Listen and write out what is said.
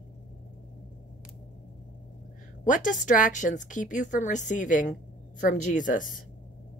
What distractions keep you from receiving from Jesus?